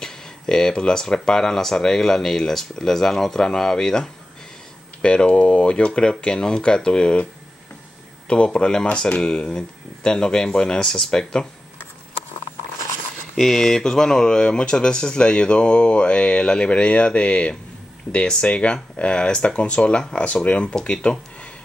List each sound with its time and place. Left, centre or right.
0.0 s speech: centre
8.5 s speech: centre
13.4 s speech: centre